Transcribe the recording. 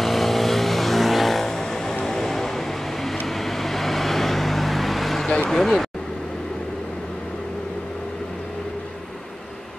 じゃあ行くように。